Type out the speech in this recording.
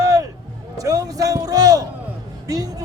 정상으로 민주.